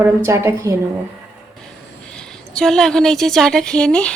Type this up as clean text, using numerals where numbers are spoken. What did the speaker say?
গরম চাটা খেয়ে নেবো। চলো এখন এই যে চাটা খেয়ে নিই।